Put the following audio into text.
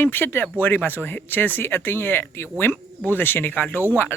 ဖြစ်တဲ့ပွဲတွေမှာဆိုရင် Chelsea အသင်းရဲ့ဒီ win possession တွေကလုံးဝ